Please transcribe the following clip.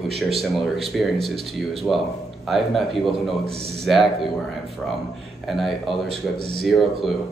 Who share similar experiences to you as well. I've met people who know exactly where I'm from, and others who have zero clue.